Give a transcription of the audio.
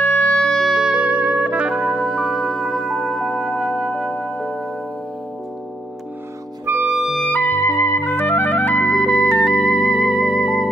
(no speech)